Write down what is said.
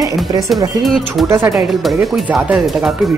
Impressive रखें, ये छोटा सा टाइटल पड़ गया, कोई ज़्यादा देर तक आपके।